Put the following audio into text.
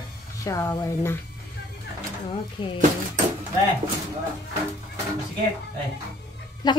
Shower na. Okay. Eh. Masikip. Eh. Laki.